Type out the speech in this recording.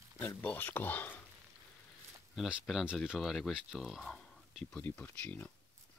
Nel bosco, nella speranza di trovare questo tipo di porcino.